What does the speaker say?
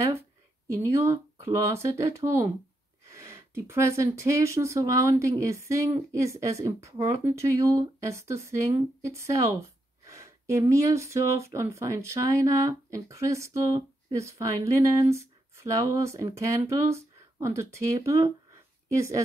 Have in your closet at home. The presentation surrounding a thing is as important to you as the thing itself. A meal served on fine china and crystal with fine linens, flowers and candles on the table is as